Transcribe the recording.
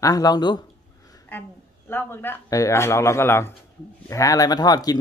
อ่ะลองดู อันลองเบิ่งนะ เอออ่ะลองก็ลอง หาอะไรมาทอดกิน